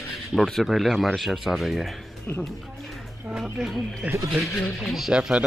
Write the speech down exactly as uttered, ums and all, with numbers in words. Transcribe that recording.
Boat से पहले हमारे शेफ साहब है ये। शेफ है ना।